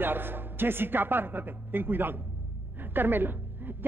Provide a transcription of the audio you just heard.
Jessica, apártate. Ten cuidado. Carmelo, ya.